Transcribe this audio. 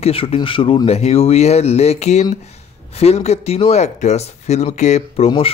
की शूटिंग शुरू नहीं हुई है, लेकिन फिल्म के तीनों एक्टर्स फिल्म के प्रोमो।